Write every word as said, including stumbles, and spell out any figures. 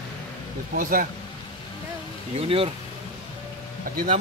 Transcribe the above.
Mi esposa y Junior. Aquí andamos.